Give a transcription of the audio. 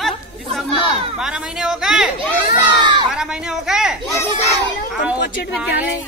दिसंबर। 12 महीने हो गए? 12 महीने हो गए। कंपोजिट विद्यालय।